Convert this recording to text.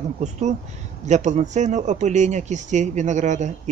Кусту для полноценного опыления кистей винограда.